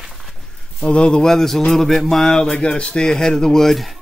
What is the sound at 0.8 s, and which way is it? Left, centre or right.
Speech, centre.